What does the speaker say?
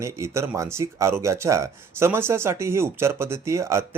इतर मानसिक आरोग्याच्या समस्यासाठी ही उपचार पद्धती.